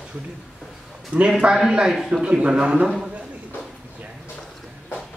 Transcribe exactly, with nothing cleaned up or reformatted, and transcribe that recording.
नेपालीलाई सुखी बनाउन।